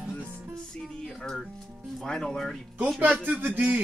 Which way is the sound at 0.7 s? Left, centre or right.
Centre.